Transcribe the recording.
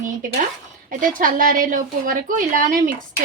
నీట్గా. అయితే చల్లారే లోపు వరకు ఇలానే మిక్స్.